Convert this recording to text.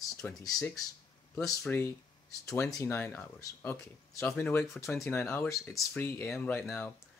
It's 26 plus 3 is 29 hours. Okay, so I've been awake for 29 hours. It's 3 a.m. right now.